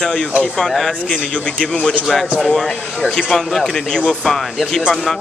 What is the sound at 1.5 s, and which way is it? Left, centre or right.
Speech, centre.